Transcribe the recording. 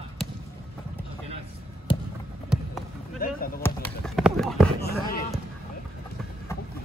大ちゃんどこの人だったっけ？